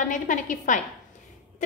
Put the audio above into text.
అనేది మనకి 5.